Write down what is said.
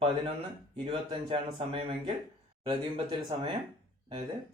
11:25 സമയമെങ്കിൽ പ്രതിബിംബത്തിലെ സമയം, അതായത്